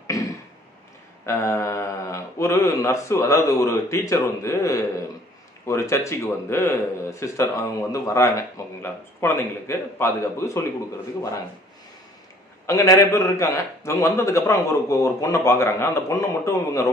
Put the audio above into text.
ஒரு நர்ஸு, அதாவது ஒரு டீச்சர் வந்து ஒரு சர்ச்சுக்கு வந்து சிஸ்டர் அவங்க வந்து வராங்க, ஓகேங்களா? குழந்தைங்களுக்கு பாதுகாப்புக்கு சொல்லிக் கொடுக்கறதுக்கு வராங்க. அங்கே நிறைய பேர் இருக்காங்க. இவங்க வந்ததுக்கப்புறம் அங்கே ஒரு பொண்ணை பார்க்குறாங்க. அந்த பொண்ணை மட்டும் இவங்க